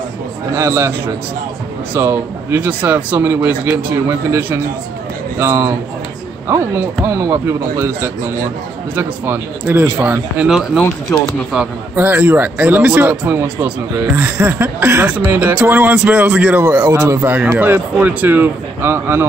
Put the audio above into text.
And add Lastrix. So you just have so many ways to get into your win condition. I don't know why people don't play this deck no more. This deck is fun. It is fun. And no one can kill Ultimate Falcon. You're right. Hey, let me see what 21 spells in the grave. That's the main deck. 21 spells to get over Ultimate Falcon. I played 42. I know.